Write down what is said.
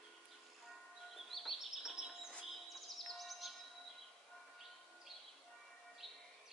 (no speech)